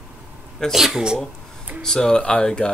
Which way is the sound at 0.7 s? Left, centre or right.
Centre.